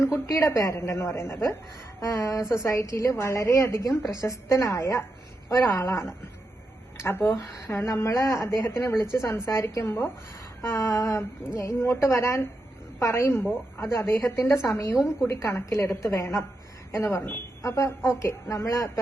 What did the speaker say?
കുട്ടിയുടെ പേരന്റ് എന്ന് പറയുന്നത് സൊസൈറ്റിയിൽ വളരെയധികം പ്രശസ്തനായ ഒരാളാണ്. അപ്പോൾ നമ്മൾ അദ്ദേഹത്തിനെ വിളിച്ച് സംസാരിക്കുമ്പോൾ ഇങ്ങോട്ട് വരാൻ പറയുമ്പോൾ അത് അദ്ദേഹത്തിന്റെ സമയവും കൂടി കണക്കിലെടുത്ത് വേണം എന്ന് പറഞ്ഞു. അപ്പം ഓക്കെ, നമ്മൾ